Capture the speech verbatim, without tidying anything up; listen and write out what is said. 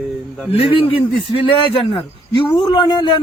Living in this village అన్నారు. ఈ ఊర్లోనే లేని.